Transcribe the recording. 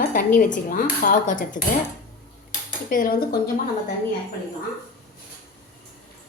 தண்ணி வச்சுக்கலாம் பாவு காய்ச்சறதுக்கு. இப்போ இதில் வந்து கொஞ்சமாக நம்ம தண்ணி ஆட் பண்ணிக்கலாம்.